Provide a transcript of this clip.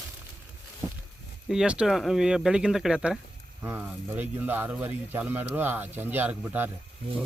ಎಷ್ಟು ಬೆಳಗ್ಗಿಂದ ಕಡಿಯತ್ತಾರೆ? ಹಾಂ, ಬೆಳಗ್ಗಿಂದ 6:30ಗೆ ಚಾಲು ಮಾಡ್ರು, ಸಂಜೆ 6ಕ್ಕೆ ಬಿಟ್ಟಾರ್ರಿ.